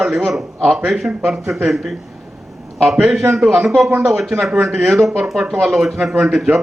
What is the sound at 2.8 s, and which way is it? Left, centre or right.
Speech, right.